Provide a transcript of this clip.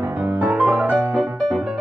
(no speech)